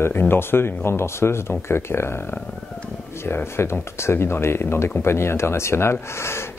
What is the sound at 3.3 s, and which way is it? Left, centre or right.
Speech, left.